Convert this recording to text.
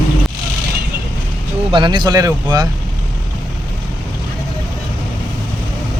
ও বানানি চলে রে উপা।